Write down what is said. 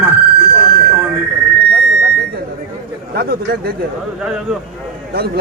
Resound వస్తా ఉంది.